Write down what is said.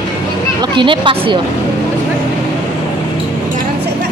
Legine pas yo.